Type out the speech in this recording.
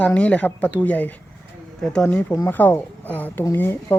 ทางนี้เลยครับ ประตูใหญ่ แต่ตอนนี้ผมมาเข้าตรงนี้เพราะ